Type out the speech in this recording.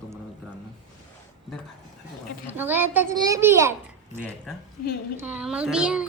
तुम्हाला मित्रांनो. धर, खा, खा, खा. नको, त्याच्यातले बिया आहेत. बी आहेत का? हा, मला बिया.